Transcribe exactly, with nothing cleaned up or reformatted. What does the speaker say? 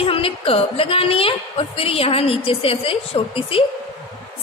हमने कर्व लगानी है और फिर यहाँ नीचे से ऐसे छोटी सी।